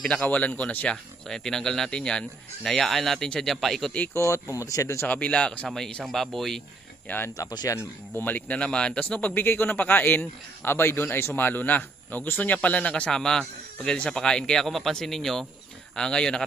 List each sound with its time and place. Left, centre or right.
0.2 s a man's voice: left
1.3 s speech: centre
4.1 s speech: left
5.0 s a man's voice: left; by 6.6 s centre
7.1 s a man's voice: left
7.4 s speech: left
8.1 s a man's voice: left